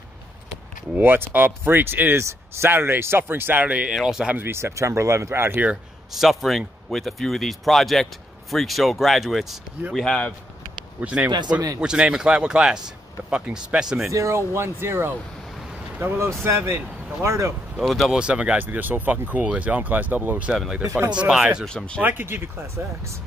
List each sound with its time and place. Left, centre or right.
0.9 s speech: right
3.9 s speech: centre
4.3 s speech: right
6.1 s speech: centre
9.9 s speech: centre
11.0 s speech: centre
11.2 s speech: right
11.8 s speech: centre
14.1 s speech: right
17.7 s speech: centre
18.1 s speech: centre
21.6 s speech: centre
22.0 s speech: right